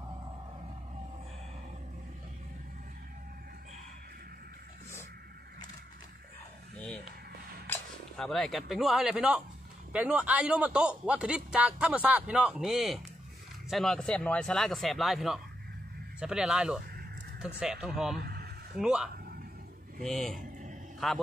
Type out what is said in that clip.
ນີ້ ຂາດບໍ່ໄດ້ກໍແປ້ງນົວເຮົາແຫຼະພີ່ນ້ອງ ແປ້ງນົວອາຍິໂນໂມໂຕະ ວັດຖຸດິບຈາກທຳມະຊາດພີ່ນ້ອງ. ນີ້ ໃສ່ໜ້ອຍກໍແຊບໜ້ອຍ ໃສ່ຫຼາຍກໍແຊບຫຼາຍພີ່ນ້ອງ. ໃສ່ໄປຫຼາຍໆໂລດ ທັງແຊບທັງຫອມທັງນົວ. ນີ້ ຂາດບໍ່